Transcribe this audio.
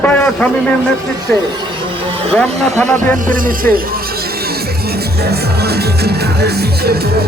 শামীমের নেতৃত্বে রমনা থানা বিএনপির মিছিল।